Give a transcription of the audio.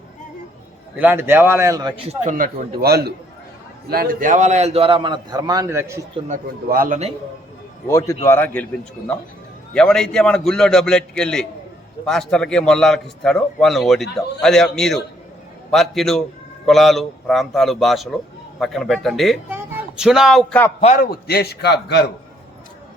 ఇలాంటి దేవాలయాలు రక్షిస్తున్నటువంటి వాళ్ళు, ఇలాంటి దేవాలయాల ద్వారా మన ధర్మాన్ని రక్షిస్తున్నటువంటి వాళ్ళని ఓటు ద్వారా గెలిపించుకుందాం. ఎవడైతే మన గుళ్ళో డబ్బులు ఎట్టుకెళ్ళి పాస్టర్లకి మొల్లాలకి ఇస్తాడో వాళ్ళని ఓడిద్దాం. అదే మీరు పార్టీలు, కులాలు, ప్రాంతాలు, భాషలు పక్కన పెట్టండి. చునావ్ కా పర్వ్ దేశ్ కా గర్వ్.